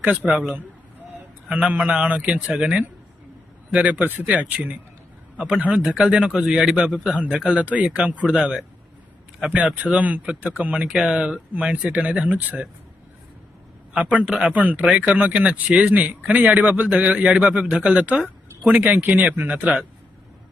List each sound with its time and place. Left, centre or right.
0.0 s a man's voice: centre
13.9 s a man's voice: centre
18.2 s a sound: centre
18.8 s a man's voice: right